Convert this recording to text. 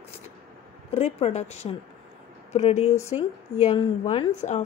Reproduction, producing young ones.